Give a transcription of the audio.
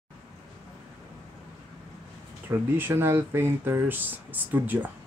Traditional Painters Studio.